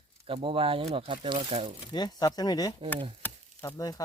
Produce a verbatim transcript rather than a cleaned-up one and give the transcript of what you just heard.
ก็บ่ว่าหยังดอกครับ แต่ว่าก็ เดี๋ยวสับเส้นนี้ดิ เออ สับเลยครับ